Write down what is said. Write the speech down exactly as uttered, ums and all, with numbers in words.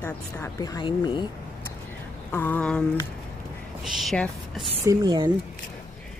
That's that behind me. Um, Chef Simeon.